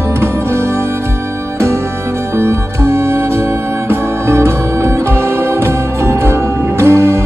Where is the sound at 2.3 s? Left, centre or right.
Right.